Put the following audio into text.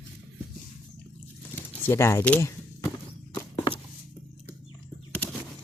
เสียดายเด้